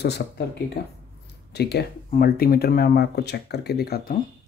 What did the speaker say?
170 के का, ठीक है। मल्टीमीटर में मैं आपको चेक करके दिखाता हूँ।